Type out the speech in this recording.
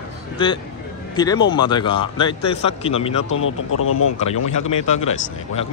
で、ピレ門までがだいたいさっきの港のところの門から 400m ぐらいですね。500